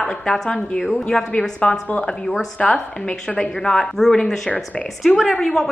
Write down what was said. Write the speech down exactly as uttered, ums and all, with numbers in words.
Like, that's on you. You have to be responsible of your stuff and make sure that you're not ruining the shared space. Do whatever you want.